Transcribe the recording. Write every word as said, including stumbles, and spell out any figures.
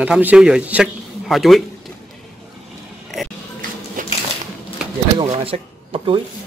Thấm xíu giờ sắc hoa chuối. Giờ tới công đoạn là sắc bắp chuối.